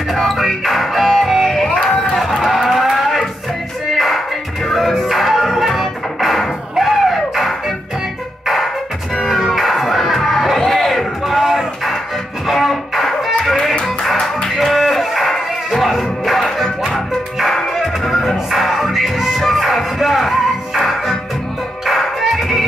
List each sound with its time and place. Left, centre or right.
0.1 s music: centre
1.9 s run: centre
2.4 s livestock: centre
3.9 s music: centre
9.2 s music: centre
14.6 s music: centre
15.3 s a sound: centre
16.0 s music: centre